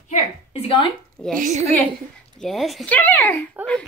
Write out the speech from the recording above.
Here. Is he going? Yes. Okay. Yes. Come here.